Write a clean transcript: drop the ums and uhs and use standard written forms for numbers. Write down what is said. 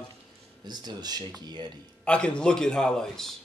This dude's shaky Eddie. I can look at highlights.